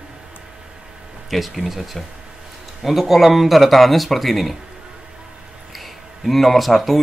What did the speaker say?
Oke, segini saja. Untuk kolom tanda tangannya seperti ini nih. Ini nomor 1,